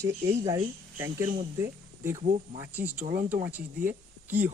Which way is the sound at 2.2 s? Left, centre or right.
Right.